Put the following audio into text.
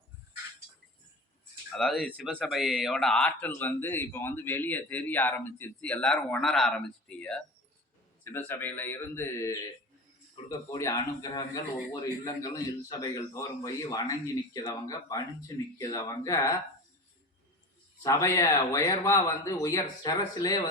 அதாவது சிவசபையோட ஆற்றல் வந்து இப்போ வந்து வெளியே தெரிய ஆரம்பிச்சிருச்சு, எல்லாரும் உணர ஆரம்பிச்சிட்டீங்க. சிவசபையில இருந்து கொடுக்கக்கூடிய அனுகிரகங்கள் ஒவ்வொரு இல்லங்களும் இல் சபைகள் தோறும் போய் வணங்கி நிற்கிறவங்க, பணிச்சு நிற்கிறவங்க, சபையை உயர்வா வந்து உயர் சிரசிலே.